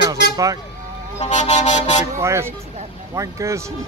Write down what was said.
At the back. Big flyers. Wankers.